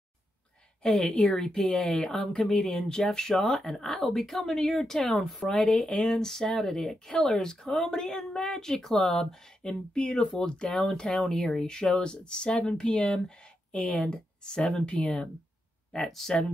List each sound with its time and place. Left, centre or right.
0.8 s speech: centre
2.6 s speech: left
3.0 s speech: centre
16.1 s speech: centre